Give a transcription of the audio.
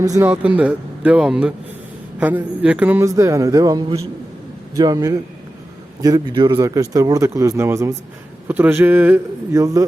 Altında devamlı. Hani yakınımızda yani devamlı bu camiye gelip gidiyoruz arkadaşlar. Burada kılıyoruz namazımızı. Putrajaya yılda.